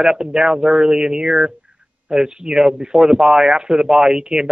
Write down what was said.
Up and downs early in the year. As you know, before the bye, after the bye, he came